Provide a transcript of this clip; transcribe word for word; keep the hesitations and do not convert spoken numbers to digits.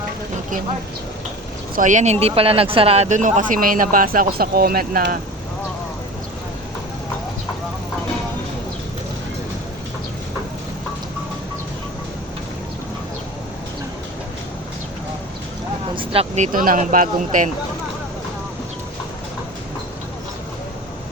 Thank you. So ayan, hindi pala nagsarado no kasi may nabasa ako sa comment na construct dito ng bagong tent.